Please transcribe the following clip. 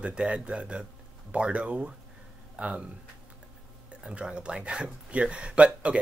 The dead, the Bardo. I'm drawing a blank here, but okay.